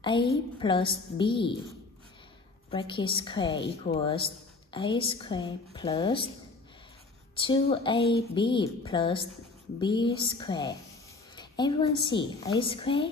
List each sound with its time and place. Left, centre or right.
0.0 s a woman's voice: centre
2.7 s a woman's voice: centre
3.5 s speech: left
3.9 s a woman's voice: centre
7.3 s a woman's voice: centre